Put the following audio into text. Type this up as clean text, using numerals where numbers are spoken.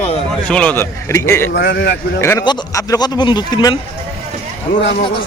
শিমলা বাজার। এখানে কত আপনারা কত মণ দুধ কিনবেন?